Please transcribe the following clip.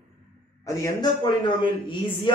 அது எந்த பாலினாமியல் ஈஸியா?